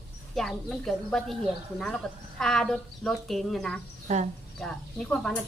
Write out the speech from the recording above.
ย้านมันเกิดอุบัติเหตุซี้นะ แล้วก็รถเก๋งอะนะ ค่ะ ก็ในความฝันน่ะ